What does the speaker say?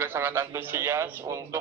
Sangat antusias untuk.